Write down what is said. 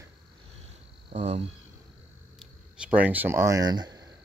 Spraying some iron.